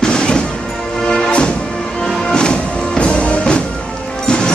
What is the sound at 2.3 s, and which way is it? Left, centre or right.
Music, centre.